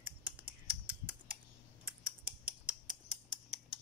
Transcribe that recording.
(no speech)